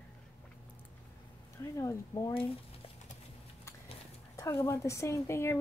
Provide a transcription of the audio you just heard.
I know it's boring. I talk about the same thing every